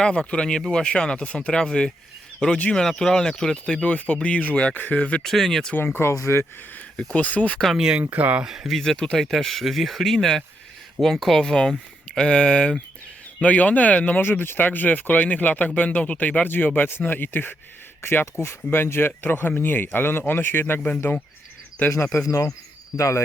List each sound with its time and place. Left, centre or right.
0.0 s speech: centre
5.2 s speech: centre
5.7 s speech: left
6.9 s speech: centre
7.8 s speech: centre
8.4 s speech: centre
14.2 s speech: left
22.3 s speech: left